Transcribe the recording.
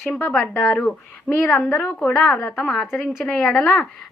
రక్షింపబడ్డారు. మీరందరూ కూడా ఆ వ్రతం ఆచరించిన ఎడల.